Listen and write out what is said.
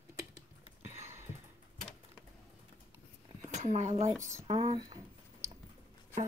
Turn my lights on.